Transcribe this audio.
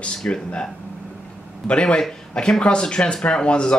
Obscure than that. But anyway, I came across the transparent ones as I